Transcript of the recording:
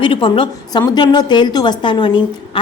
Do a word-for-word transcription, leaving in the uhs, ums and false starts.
రూపంలో సముద్రంలో తేలుతూ వస్తాను అని.